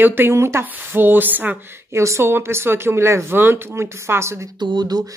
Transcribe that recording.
Eu tenho muita força, eu sou uma pessoa que eu me levanto muito fácil de tudo.